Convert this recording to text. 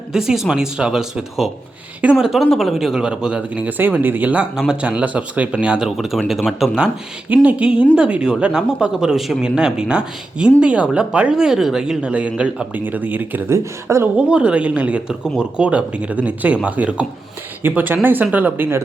This is Mani's Travels with Hope. இது மாதிரி தொடர்ந்து பல வீடியோக்கள் வரப்போது. அதுக்கு நீங்கள் செய்ய வேண்டியது எல்லாம் நம்ம சேனலை சப்ஸ்கிரைப் பண்ணி ஆதரவு கொடுக்க வேண்டியது மட்டும்தான். இன்றைக்கி இந்த வீடியோவில் நம்ம பார்க்க போகிற விஷயம் என்ன அப்படின்னா, இந்தியாவில் பல்வேறு ரயில் நிலையங்கள் அப்படிங்கிறது இருக்கிறது. அதில் ஒவ்வொரு ரயில் நிலையத்திற்கும் ஒரு கோடு அப்படிங்கிறது நிச்சயமாக இருக்கும். இப்போ சென்னை சென்ட்ரல் அப்படின்னு.